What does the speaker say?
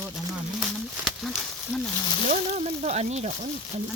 รถอันนั้นมันอันนั้น โนโนมันบ่อันนี้ดอกมันอัน